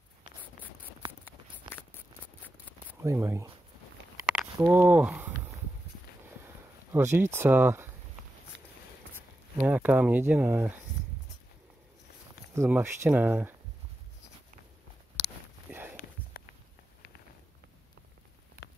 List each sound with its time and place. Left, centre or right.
3.0 s speech: centre
4.2 s a sound: centre
4.6 s speech: centre
6.9 s speech: centre
9.6 s speech: centre
12.5 s speech: centre
15.7 s walk: centre